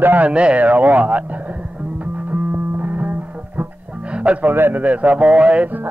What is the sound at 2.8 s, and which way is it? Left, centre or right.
Music, right.